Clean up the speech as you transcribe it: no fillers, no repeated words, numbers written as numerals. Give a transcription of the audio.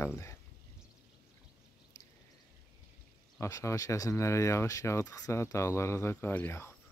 Gəldi. Aşağı kəsimlərə yağış yağdıqca dağlara da qar yağıb.